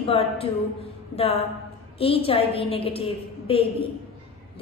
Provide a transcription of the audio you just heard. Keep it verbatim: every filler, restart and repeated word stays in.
Birth to the H I V negative baby.